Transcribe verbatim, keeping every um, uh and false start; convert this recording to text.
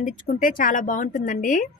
పండించుకుంటే చాలా బాగుంటుందండి.